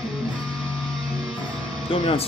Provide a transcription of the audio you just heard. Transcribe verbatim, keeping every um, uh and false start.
Dominance.